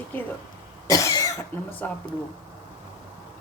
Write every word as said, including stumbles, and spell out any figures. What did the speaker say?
ஏதோ நம்ம சாப்பிடுவோம்.